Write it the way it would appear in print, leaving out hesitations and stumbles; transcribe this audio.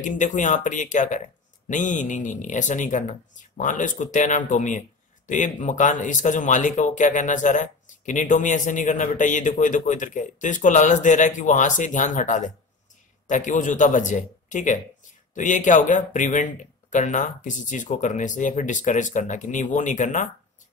लेकिन देखो यहाँ पर ये क्या करें, नहीं नहीं नहीं नहीं, ऐसा नहीं करना। मान लो इस कुत्ते का नाम टॉमी है, तो ये मकान, इसका जो मालिक है वो क्या कहना चाह रहा है कि नहीं टॉमी ऐसे नहीं करना बेटा, ये देखो ये देखो इधर क्या है, तो इसको लालच दे रहा है कि वहां से ध्यान हटा दे ताकि वो जूता बच जाए, ठीक है। तो ये क्या हो गया, प्रिवेंट करना किसी चीज को करने से, या फिर डिस्करेज करना कि नहीं वो नहीं करना।